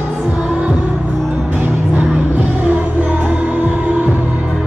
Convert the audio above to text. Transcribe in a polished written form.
ไม่มีทางให้เลือกเลย